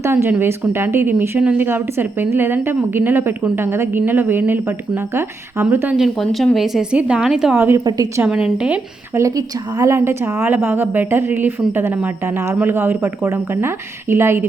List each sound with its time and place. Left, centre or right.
0.0 s speech: right
1.4 s a woman's voice: centre
1.6 s a woman's voice: right
5.7 s a woman's voice: right
6.0 s speech: centre
6.9 s a woman's voice: centre
7.5 s a woman's voice: right
7.9 s a woman's voice: right
8.3 s a woman's voice: centre
9.1 s a woman's voice: right